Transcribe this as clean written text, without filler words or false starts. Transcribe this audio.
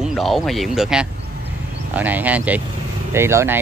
Uống đổ hay gì cũng được ha. Loại này ha anh chị. Thì loại này.